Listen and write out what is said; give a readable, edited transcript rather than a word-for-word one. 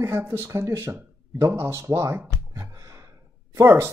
We have this condition. Don't ask why. First,